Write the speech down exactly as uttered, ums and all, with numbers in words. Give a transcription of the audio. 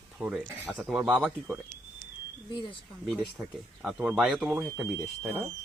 ফোরে। আচ্ছা, তোমার বাবা কি করে? বিদেশ কাম। বিদেশ থাকে। আর তোমার ভাইও তো মনে হয় একটা বিদেশ, তাই না?